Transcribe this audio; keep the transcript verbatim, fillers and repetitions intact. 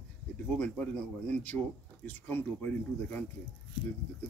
A development partner or an N G O is to come to operate into the country. The, the,